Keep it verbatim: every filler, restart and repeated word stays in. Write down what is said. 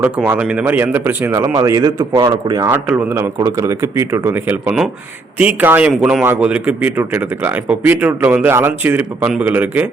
முடக்குவாதம், இந்த மாதிரி எந்த பிரச்சனை இருந்தாலும் அதை எதிர்த்து போராடக்கூடிய ஆற்றல் வந்து நமக்கு கொடுக்கறதுக்கு பீட்ரூட் வந்து ஹெல்ப் பண்ணும். தீக்காயம் குணமாகுவதற்கு பீட்ரூட் எடுத்துக்கலாம். இப்போ பீட்ரூட்டில் வந்து அழற்சி எதிர்ப்பு பண்புகள் இருக்குது.